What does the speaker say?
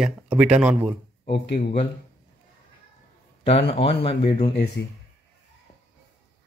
अभी turn on बोल। Okay Google, turn on my bedroom AC.